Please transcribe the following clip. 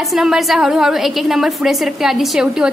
5 नंबरचा हळूहळू एक एक नंबर पुढे सरकते, आधी शेवटी.